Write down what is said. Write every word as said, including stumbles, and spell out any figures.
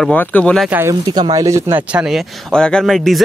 और बहुत को बोला है कि I am T का माइलेज उतना अच्छा नहीं है, और अगर मैं डीजल।